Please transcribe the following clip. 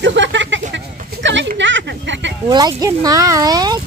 Kuv laib kiag hnab.